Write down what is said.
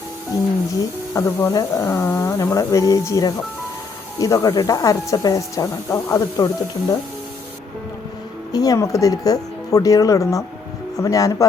ഇഞ്ചി, അതുപോലെ നമ്മളെ വലിയ ജീരകം, ഇതൊക്കെ ഇട്ടിട്ട് അരച്ച പേസ്റ്റാണ് കേട്ടോ, അതിട്ട് കൊടുത്തിട്ടുണ്ട്. ഇനി നമുക്കിതിലേക്ക് പൊടികൾ ഇടണം. അപ്പോൾ ഞാനിപ്പോൾ